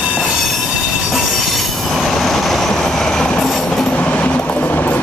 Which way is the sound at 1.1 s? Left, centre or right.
Centre.